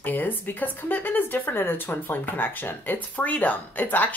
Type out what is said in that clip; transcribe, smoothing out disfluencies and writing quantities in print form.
is, because commitment is different in a twin flame connection. It's freedom. It's